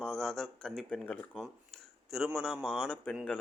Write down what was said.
ஆகாத கன்னி பெண்களுக்கும் திருமணமான பெண்களுக்கும்.